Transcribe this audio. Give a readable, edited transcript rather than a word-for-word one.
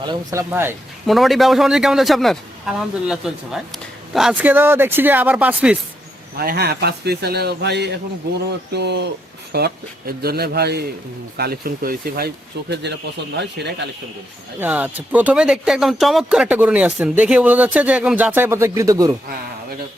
ওয়ালাইকুম সালাম ভাই। মোটামুটি ব্যবসা বাণিজ্য কেমন যাচ্ছে আপনার? আলহামদুলিল্লাহ চলছে ভাই। তো আজকে তো দেখছি যে আবার 5 পিস। ভাই হ্যাঁ, 5 পিস হলে ভাই এখন গরু একটু শর্ট, এর জন্য ভাই কালেকশন করেছি ভাই। চোখের যেটা পছন্দ হয় সেটাই কালেকশন করেছি ভাই। আচ্ছা, প্রথমে দেখতে একদম চমৎকার একটা গরু নিয়ে আসছেন, দেখে বোঝা যাচ্ছে যে একদম যাচাই বাছাইকৃত গরু। হ্যাঁ, এটা।